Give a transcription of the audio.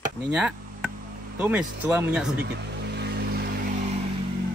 Minyak, tumis, tuang minyak sedikit.